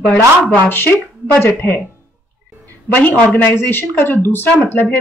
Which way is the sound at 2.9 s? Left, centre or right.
Left.